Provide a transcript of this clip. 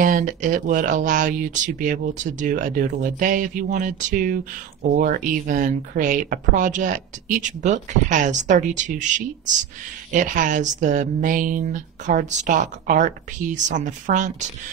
And it would allow you to be able to do a doodle a day if you wanted to, or even create a project. Each book has 32 sheets. It has the main cardstock art piece on the front.